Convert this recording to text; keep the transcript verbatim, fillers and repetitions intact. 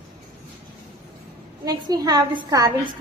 Next we have this carvings.